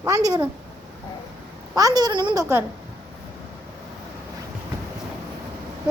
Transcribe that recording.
வாந்தி வரும், வாந்தி வரும், நிமிர்ந்து உட்காரு.